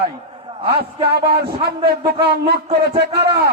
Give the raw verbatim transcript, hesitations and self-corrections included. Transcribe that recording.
আজকে আবার সামনের দোকান লুট করেছে কারা?